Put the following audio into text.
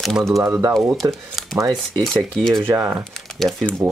Uma do lado da outra. Mas esse aqui eu já fiz.